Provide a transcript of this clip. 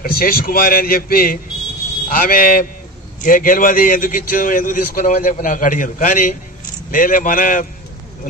శేష్ కుమార్ అని చెప్పి ఆమె గెలవది, ఎందుకు ఇచ్చు, ఎందుకు తీసుకున్నావు అని చెప్పి నాకు అడిగారు. కానీ లేలే మన.